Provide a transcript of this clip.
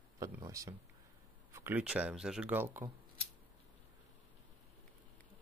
Подносим. Включаем зажигалку.